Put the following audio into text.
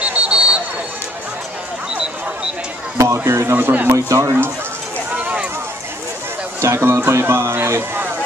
Ball carrier number 30, Mike Darden. Tackle on the play by